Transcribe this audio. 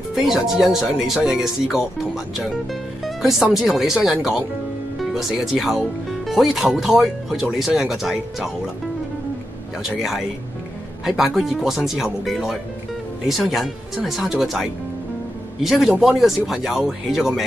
非常之欣賞李商隱嘅詩歌同文章，佢甚至同李商隱講：如果死咗之後可以投胎去做李商隱個仔就好啦。有趣嘅係喺白居易過身之後冇幾耐，李商隱真係生咗個仔，而且佢仲幫呢個小朋友起咗個名。